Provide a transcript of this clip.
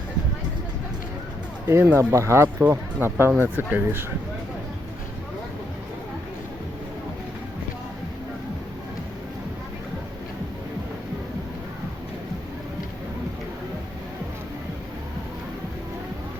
І набагато, напевне, цікавіше.